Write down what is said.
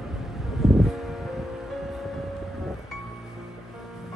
(no speech)